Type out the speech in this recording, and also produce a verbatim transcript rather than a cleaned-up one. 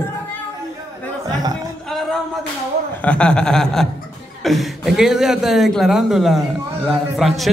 Pero se ha agarrado más de una hora. Es que ella ya está declarando la, la Francesca.